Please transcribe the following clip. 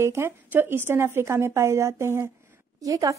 हैं जो eastern Africa में पाए जाते हैं। ये काफ़ी।